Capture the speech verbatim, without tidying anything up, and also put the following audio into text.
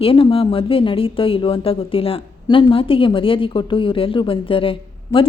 ಏನಮ್ಮ, ಮದುವೆ ನಡೆಯುತ್ತೋ ಇಲ್ವೋ ಅಂತ ಗೊತ್ತಿಲ್ಲ. ನನ್ನ ಮಾತಿಗೆ ಮರ್ಯಾದೆ ಕೊಟ್ಟು ಇವರೆಲ್ಲರೂ ಬಂದಿದ್ದಾರೆ. ಮದುವೆ.